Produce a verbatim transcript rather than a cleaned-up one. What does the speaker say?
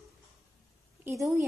இதுவும்.